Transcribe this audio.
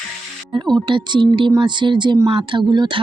আর ওটা চিংড়ি মাছের যে মাথাগুলো।